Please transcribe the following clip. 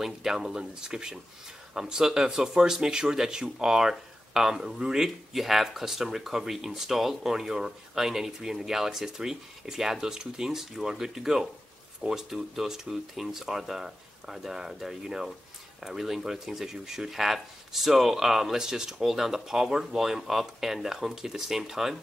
Link down below in the description. So first, make sure that you are rooted. You have custom recovery installed on your i9300 Galaxy S3. If you have those two things, you are good to go. Of course, those two things are the really important things that you should have. So let's just hold down the power, volume up, and the home key at the same time.